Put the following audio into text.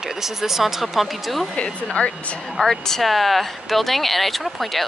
This is the Centre Pompidou. It's an art building, and I just want to point out,